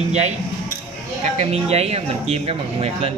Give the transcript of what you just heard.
Miếng giấy, cắt cái miếng giấy mình chêm cái bằng nguyệt lên.